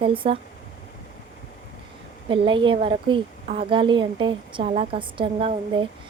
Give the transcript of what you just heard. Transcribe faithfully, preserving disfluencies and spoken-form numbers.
తెలుసా? పెళ్ళయ్యే వరకు ఆగాలి అంటే చాలా కష్టంగా ఉందే.